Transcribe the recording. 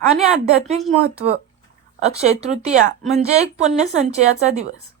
आणि आध्यात्मिक महत्त्व. अक्षय तृतीया म्हणजे एक पुण्य संचयाचा दिवस.